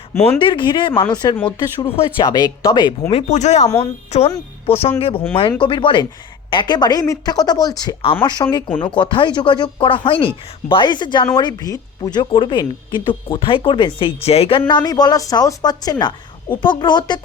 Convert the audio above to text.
মন্দির ঘিরে মানুষের মধ্যে শুরু হয়েছে আবেগ। তবে ভূমি পুজোয় আমন্ত্রণ প্রসঙ্গে হুমায়ুন কবির বলেন, একেবারেই মিথ্যা কথা বলছে, আমার সঙ্গে কোনো কথাই যোগাযোগ করা হয়নি। 22 জানুয়ারি ভিত পুজো করবেন, কিন্তু কোথায় করবেন সেই জায়গার নামই বলার সাহস পাচ্ছেন না। উপগ্রহতে।